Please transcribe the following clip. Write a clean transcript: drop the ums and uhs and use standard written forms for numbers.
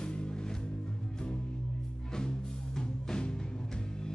(no speech)